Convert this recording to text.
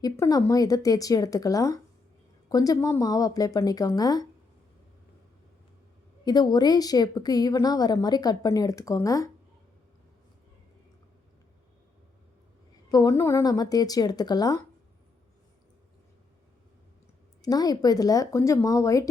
இப்போ நம்ம இதை தேய்ச்சி எடுத்துக்கலாம். கொஞ்சமாக மாவு அப்ளை பண்ணிக்கோங்க. இதை ஒரே ஷேப்புக்கு ஈவனாக வர மாதிரி கட் பண்ணி எடுத்துக்கோங்க. இப்போ ஒன்று ஒன்றா நம்ம தேய்ச்சி எடுத்துக்கலாம். நான் இப்போ இதில் கொஞ்சமாக ஒயிட்